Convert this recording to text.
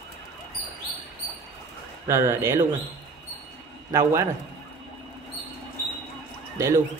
Rồi rồi, đẻ luôn rồi. Đau quá rồi. Đẻ luôn.